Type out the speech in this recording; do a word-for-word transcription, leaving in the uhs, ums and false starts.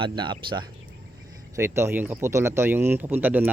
Na A P S A. So ito, yung kaputol na to, yung papunta doon na.